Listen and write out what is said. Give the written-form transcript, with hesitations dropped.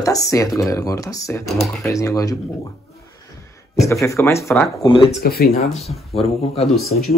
Tá certo, galera. Agora tá certo. Tomar um cafezinho agora de boa. Esse café fica mais fraco, como ele é descafeinado. Agora eu vou colocar adoçante no